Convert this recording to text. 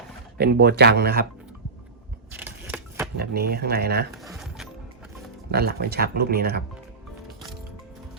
เป็นโบจังนะครับ แบบนี้ข้างในนะ ด้านหลังเป็นฉากรูปนี้นะครับ